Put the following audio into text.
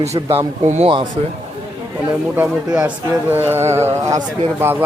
জিনিসের দাম কমও আছে, মানে মোটামুটি আজকের বাজার।